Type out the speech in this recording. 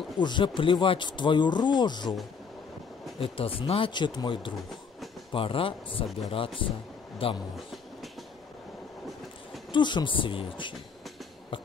Уже плевать в твою рожу, это значит, мой друг, пора собираться домой. Тушим свечи.